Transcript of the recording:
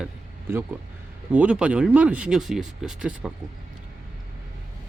돼. 무조건. 뭐 오줌 빠지 얼마나 신경 쓰이겠습니까? 스트레스 받고.